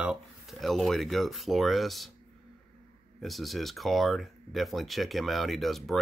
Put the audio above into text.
Out to Eloy the Goat Flores. This is his card. Definitely check him out. He does break.